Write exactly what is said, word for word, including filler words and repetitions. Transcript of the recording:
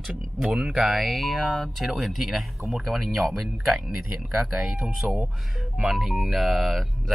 Bốn cái chế độ hiển thị này, có một cái màn hình nhỏ bên cạnh để thể hiện các cái thông số, màn hình uh,